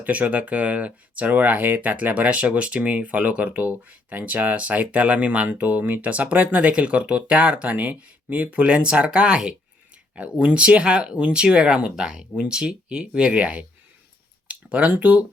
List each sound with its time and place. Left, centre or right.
0.0 s speech: right